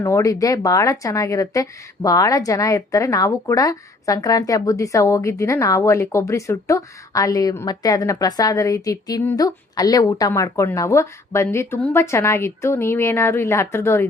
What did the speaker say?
ನೋಡಿದ್ದೆ. ಭಾಳ ಚೆನ್ನಾಗಿರುತ್ತೆ, ಭಾಳ ಜನ ಇರ್ತಾರೆ. ನಾವು ಕೂಡ ಸಂಕ್ರಾಂತಿ ಹಬ್ಬದ ದಿವಸ ಹೋಗಿದ್ದಿನ ನಾವು ಅಲ್ಲಿ ಕೊಬ್ಬರಿ ಸುಟ್ಟು ಅಲ್ಲಿ ಮತ್ತೆ ಅದನ್ನು ಪ್ರಸಾದ ರೀತಿ ತಿಂದು ಅಲ್ಲೇ ಊಟ ಮಾಡ್ಕೊಂಡು ನಾವು ಬಂದ್ವಿ. ತುಂಬ ಚೆನ್ನಾಗಿತ್ತು. ನೀವೇನಾದ್ರು ಇಲ್ಲಿ ಹತ್ರದವ್ರು.